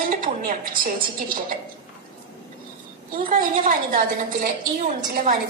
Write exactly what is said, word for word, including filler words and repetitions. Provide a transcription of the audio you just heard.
അതിന്റെ പുണ്യം ചേച്ചിക്കിരിക്കട്ടെ. ഈ കഴിഞ്ഞ വനിതാ ദിനത്തില് ഈ യൂണിറ്റിലെ വനിതാ.